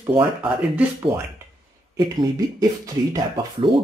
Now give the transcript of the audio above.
Point or at this point. It may be F3 type of load.